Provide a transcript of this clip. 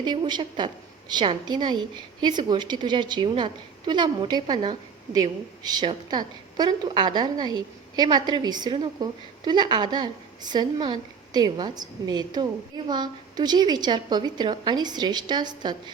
देऊ शकतात, शांती नाही. हीच गोष्टी तुझ्या जीवनात तुला मोठेपणा देऊ शकतात, परंतु आधार नाही हे मात्र विसरू नको. तुला आधार, सन्मान तेव्हाच मिळतो तेव्हा तुझे विचार पवित्र आणि श्रेष्ठ असतात.